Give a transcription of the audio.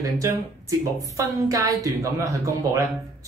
決定將節目分階段咁樣去公佈呢？